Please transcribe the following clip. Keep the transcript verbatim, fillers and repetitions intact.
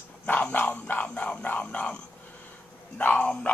Nom nom nom nom nom nom. Nom nom.